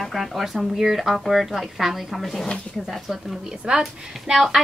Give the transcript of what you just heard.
Background or some weird, awkward, like, family conversations, because that's what the movie is about. Now, I